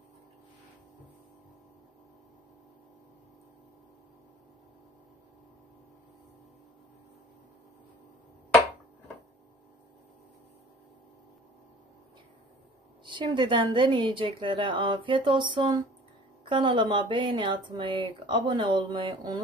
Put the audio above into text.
Şimdiden deneyeceklere afiyet olsun. Kanalıma beğeni atmayı, abone olmayı unutmayın.